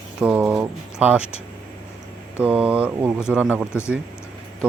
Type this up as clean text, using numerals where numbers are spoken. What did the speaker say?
তো ফার্স্ট তো ওলকচু রান্না করতেছি। তো।